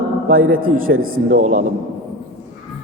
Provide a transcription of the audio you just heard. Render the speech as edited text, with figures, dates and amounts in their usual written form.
Gayreti içerisinde olalım.